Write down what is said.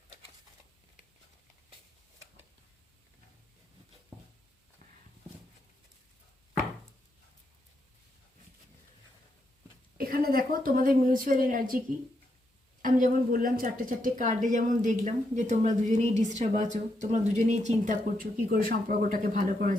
এখানে দেখো তোমাদের মিউচুয়াল এনার্জি কি। আমি যেমন বললাম চারটে চারটে কার্ডে যেমন দেখলাম যে তোমরা দুজনেই ডিস্টার্ব আছো, তোমরা দুজনেই চিন্তা করছো কি করে সম্পর্কটাকে ভালো করা।